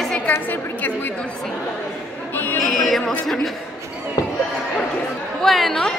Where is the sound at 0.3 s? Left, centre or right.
Left.